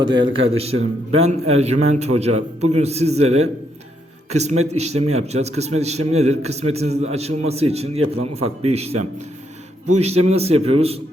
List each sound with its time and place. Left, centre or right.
0.0 s a man's voice: centre